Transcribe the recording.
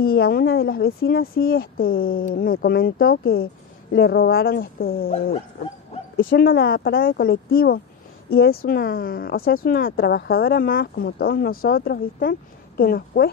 Y a una de las vecinas sí me comentó que le robaron yendo a la parada de colectivo. Y es una, o sea, es una trabajadora más como todos nosotros, ¿viste? Que nos cuesta.